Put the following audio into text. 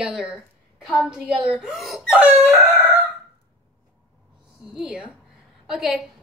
Come together. Yeah. Okay.